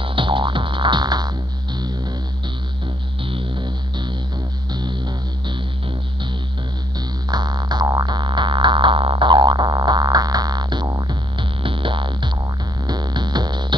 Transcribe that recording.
(no speech)